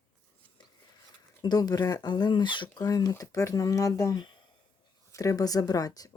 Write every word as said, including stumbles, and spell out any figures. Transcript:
Добре, але ми шукаємо, тепер нам надо, треба забрати.